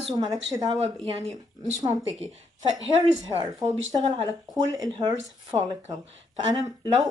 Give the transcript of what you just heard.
ومالكش دعوه، يعني مش منطقي. ف hair is hair، فهو بيشتغل على كل ال hairs follicle. فأنا لو.